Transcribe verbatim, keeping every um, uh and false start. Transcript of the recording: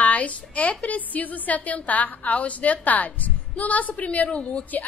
Mas é preciso se atentar aos detalhes. No nosso primeiro look,